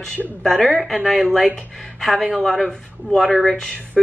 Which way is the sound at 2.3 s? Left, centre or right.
Centre.